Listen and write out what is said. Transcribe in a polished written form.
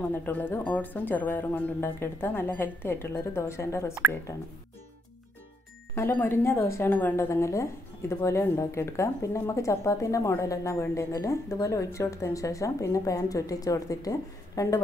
വന്നിട്ടുള്ളത് ഓട്സും ചെറുപയറും കൊണ്ട് ഉണ്ടാക്കിയെടുത്ത നല്ല ഹെൽത്തി ആയിട്ടുള്ളൊരു ദോശേന്റെ റെസിപ്പി ആയിട്ടാണ്. നല്ല മൊരിഞ്ഞ ദോശയാണ് വേണ്ടതെങ്കിൽ ഇതുപോലെ ഉണ്ടാക്കിയെടുക്കാം. പിന്നെ നമുക്ക് ചപ്പാത്തീന്റെ മോഡലെല്ലാം വേണ്ടെങ്കിൽ ഇതുപോലെ ഒഴിച്ചു കൊടുത്തതിന് ശേഷം പിന്നെ പാൻ ചുറ്റിച്ച് കൊടുത്തിട്ട് രണ്ട്